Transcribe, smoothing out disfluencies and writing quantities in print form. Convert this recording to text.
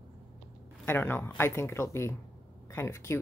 I don't know. I think it'll be kind of cute.